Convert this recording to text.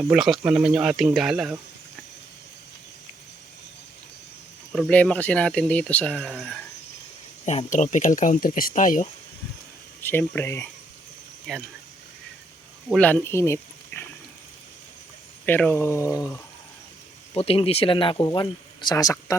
Bulaklak na naman yung ating gala. Oh. Problema kasi natin dito sa yan, tropical country kasi tayo. Siyempre, yan. Ulan, init. Pero puti hindi sila nakukuhan, sasaktan.